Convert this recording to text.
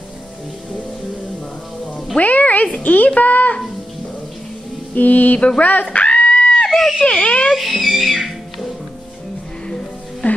Where is Eva? Eva Rose. Ah, there she is.